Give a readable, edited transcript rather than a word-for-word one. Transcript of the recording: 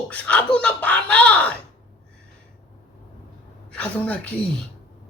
সাধনা বানায়। সাধনা কি?